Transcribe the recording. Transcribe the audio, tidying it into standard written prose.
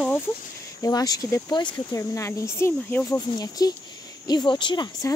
Novo, eu acho que depois que eu terminar ali em cima, eu vou vir aqui e vou tirar, sabe?